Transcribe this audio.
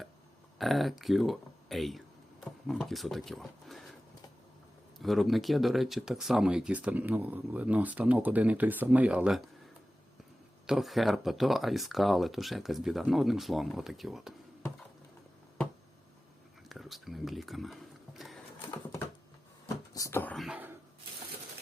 EQA. Ну, якісь отакі о. Виробники, до речі, так само, якісь там, ну, видно, станок один і той самий, але то Херпа, то Айскали, то ще якась біда. Ну, одним словом, отакі от. Кажу, з тими бліками. В сторону.